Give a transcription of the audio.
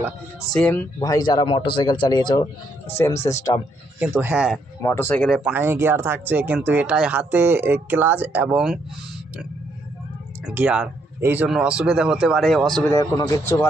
Same ভাই, যারা motor cycle চালিয়েছো same system. কিন্তু হ্যাঁ, মোটর সাইকেলে পায়ে গিয়ার থাকছে, কিন্তু এটাই হাতে ক্লাচ এবং গিয়ার। এই জন্য অসুবিধা হতে পারে, অসুবিধা কোনো কিচ্ছু।